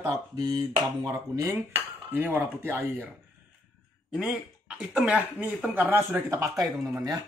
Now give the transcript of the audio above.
Di tabung warna kuning, ini warna putih air. Ini hitam ya, ini hitam karena sudah kita pakai teman-teman ya.